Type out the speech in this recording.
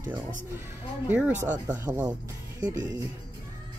Deals. Here's the Hello Kitty.